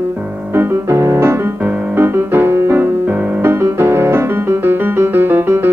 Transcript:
(no speech)